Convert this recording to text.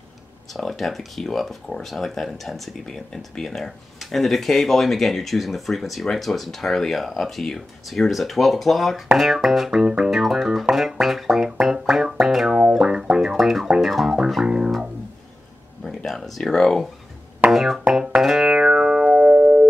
So I like to have the key up, of course. I like that intensity to be in there. And the decay volume, again, you're choosing the frequency, right? So it's entirely up to you. So here it is at 12 o'clock. Bring it down to 0.